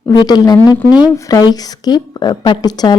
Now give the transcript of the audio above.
వీటిలన్నింటినీ ఫ్రైస్కి పట్టించాలి.